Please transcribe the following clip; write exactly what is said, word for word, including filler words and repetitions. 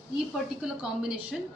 ಈ particular combination.